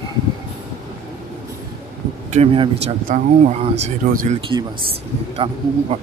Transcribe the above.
Okay, मैं अभी चलता हूँ, वहाँ से रोजिल की बस लेता हूँ और।